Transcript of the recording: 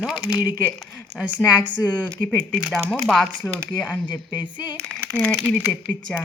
వీడికే స్నాక్స్కి పెట్టిద్దాము బాక్స్లోకి అని చెప్పేసి ఇవి తెప్పించాను.